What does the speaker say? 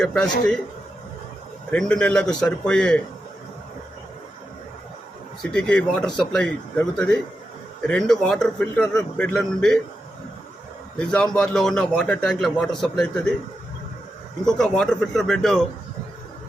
Capacity 2 నెలలకు సరిపోయే సిటీకి వాటర్ సప్లై జరుగుతుంది. రెండు వాటర్ ఫిల్టర్ బెడ్ల నుండి నిజామాబాద్లో ఉన్న వాటర్ ట్యాంక్ల వాటర్ సప్లై అవుతుంది. ఇంకొక water filter bed.